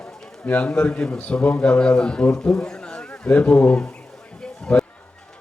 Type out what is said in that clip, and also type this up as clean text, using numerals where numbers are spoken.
మీ అందరికీ శుభం కలగాలని కోరుతూ రేపు.